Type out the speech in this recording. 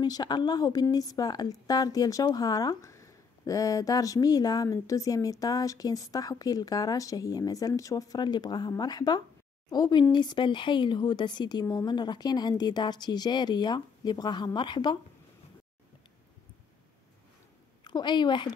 ان شاء الله. وبالنسبة للدار ديال جوهره، دار جميلة من deuxième étage، كاين سطح وكاين الكراج، هي مازال متوفرة، اللي بغاها مرحبا. وبالنسبة لحي الهدى سيدي مومن راه كاين عندي دار تجارية، اللي بغاها مرحبا. واي واحد.